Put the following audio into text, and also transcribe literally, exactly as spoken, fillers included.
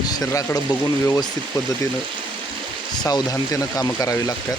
शरीराकडं बघून व्यवस्थित पद्धतीनं, सावधानतेनं कामं करावी लागतात.